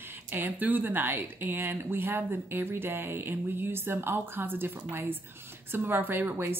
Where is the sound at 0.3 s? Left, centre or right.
Right.